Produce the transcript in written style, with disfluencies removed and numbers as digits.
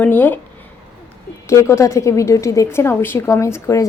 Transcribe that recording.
নিয়ে। কে কোথা থেকে ভিডিওটি দেখছেন অবশ্যই কমেন্টস করে।